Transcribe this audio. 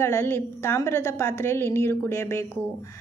ತಾಮ್ರದ ಪಾತ್ರೆಯಲ್ಲಿ ನೀರು ಕುಡಿಯಬೇಕು.